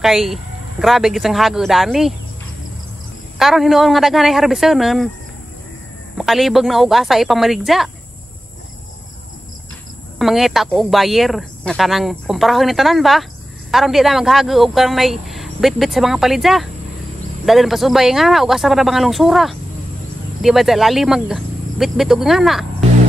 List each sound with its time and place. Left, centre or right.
0.0 s speech: centre
3.3 s speech: centre
6.1 s speech: centre
10.1 s speech: centre